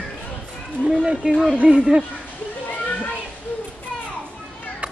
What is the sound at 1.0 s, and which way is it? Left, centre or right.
Speech, right.